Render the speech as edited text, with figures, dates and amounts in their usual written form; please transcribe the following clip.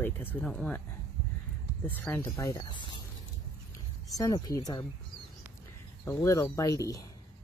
Because we don't want this friend to bite us. Centipedes are a little bitey.